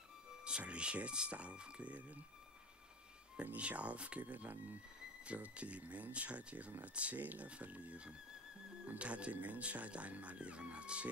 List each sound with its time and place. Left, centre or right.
0.4 s speech: right
3.3 s speech: right
5.2 s speech: right